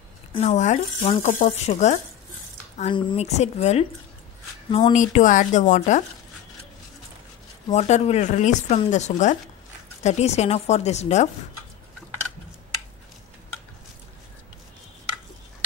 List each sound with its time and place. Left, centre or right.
0.3 s speech: left
7.7 s speech: left